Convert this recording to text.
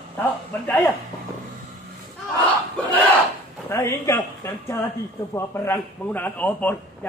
Tak berdaya. Tak berdaya. Sehingga terjadi sebuah perang menggunakan obor.